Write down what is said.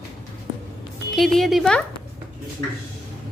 কি দিয়ে দিবা? কিশমিশ।